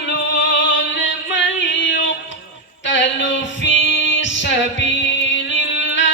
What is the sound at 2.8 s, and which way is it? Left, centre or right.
Music, left.